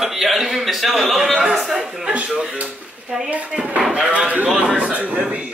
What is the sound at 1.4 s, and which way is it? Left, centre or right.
Speech, centre.